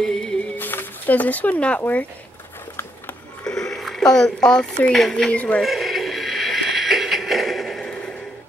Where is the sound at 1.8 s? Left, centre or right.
Left.